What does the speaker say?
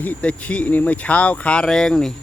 ฮิตาชินี่เมื่อเช้าคาแรงนี่